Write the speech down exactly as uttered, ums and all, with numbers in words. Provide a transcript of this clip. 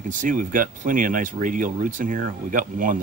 You can see we've got plenty of nice radial roots in here. We got one.